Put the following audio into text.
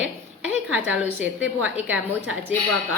အဲ့ဒီခါကျလို့ရှိရင်သင့်ဘဝဧကန်မုချအကျဉ်းဘဝက